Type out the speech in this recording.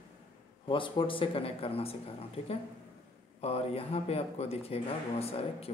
Hotspot से connect करना सिखा रहा हूँ, ठीक है। और यहाँ पे आपको दिखेगा बहुत सारे।